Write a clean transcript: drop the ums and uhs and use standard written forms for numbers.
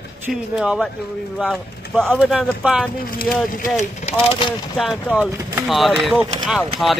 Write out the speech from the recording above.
2-0, I reckon really well. But other than the bad news we heard today, all the stands are both out.